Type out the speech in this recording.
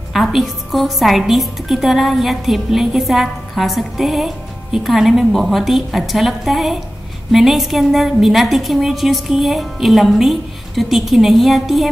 आप इसको side dish की तरह या थेपले के साथ खा सकते हैं। ये खाने में बहुत ही अच्छा लगता है। मैंने इसके अंदर बिना तीखी मिर्च यूज़ की है। ये लंबी जो तीखी नहीं आती है।